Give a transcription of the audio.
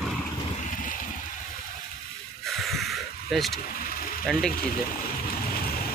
Best antique चीज़ है।